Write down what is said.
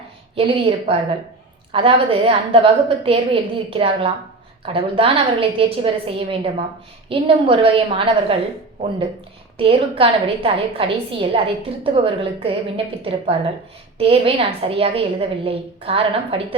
எழுதியிருப்பார்கள். அதாவது அந்த வகுப்பு தேர்வு எழுதியிருக்கிறார்களாம். கடவுள்தான் அவர்களை தேர்ச்சி பெற செய்ய வேண்டுமாம். இன்னும் ஒரு வகை மாணவர்கள் உண்டு. தேர்வுக்கான விடைத்தாளில் கடைசியில் அதை திருத்துபவர்களுக்கு விண்ணப்பித்திருப்பார்கள். தேர்வை நான் சரியாக எழுதவில்லை, காரணம் படித்த.